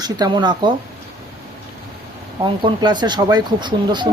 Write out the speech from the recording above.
তেমন আঁকো। অঙ্কন ক্লাসে সবাই খুব সুন্দর।